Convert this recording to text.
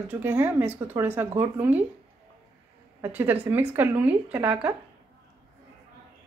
चुके हैं, मैं इसको थोड़ा सा घोट लूँगी, अच्छी तरह से मिक्स कर लूँगी चलाकर।